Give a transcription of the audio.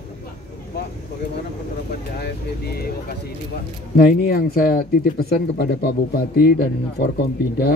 Pak, bagaimana penerapan CHSE di lokasi ini, Pak? Nah, ini yang saya titip pesan kepada Pak Bupati dan Forkompinda.